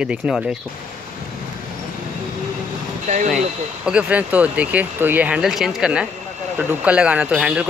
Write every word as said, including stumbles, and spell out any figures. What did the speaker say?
देखने वाले हैं इसको नहीं। ओके फ्रेंड्स, तो देखिए तो ये हैंडल चेंज करना है, तो डुबका लगाना है, तो हैंडल को।